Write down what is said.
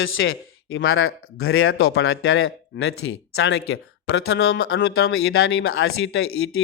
છે એ મારા ઘરે હતો પણ અત્યારે નથી. ચાણક્ય: પ્રથમમ અનુત્તમ ઇદાનીમ આસીત ઇતિ.